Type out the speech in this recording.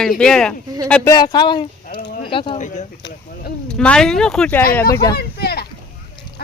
પેડા, આ પેડા ખાવા છે? ક્યાં ખાવા? મારે ન ખૂટે બધા. પેડા.